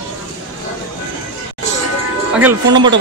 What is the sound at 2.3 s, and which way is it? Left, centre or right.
Speech, centre.